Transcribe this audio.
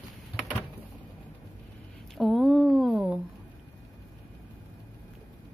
Oh.